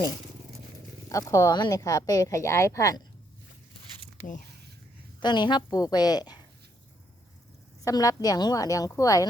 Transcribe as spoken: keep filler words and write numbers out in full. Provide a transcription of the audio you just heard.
นี่ เอาคอมันนี่ค่ะ ไปขยายพันธุ์ นี่ ตรงนี้เราปลูกไป สำหรับเลี้ยงงัวเลี้ยงควาย